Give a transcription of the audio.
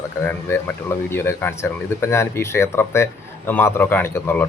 അതൊക്കെ ഞാൻ മറ്റുള്ള വീഡിയോയിലൊക്കെ കാണിച്ചു തരുന്നുണ്ട്. ഇതിപ്പോൾ ഞാനിപ്പോൾ ഈ ക്ഷേത്രത്തെ മാത്രമേ കാണിക്കുന്നുള്ളൂ.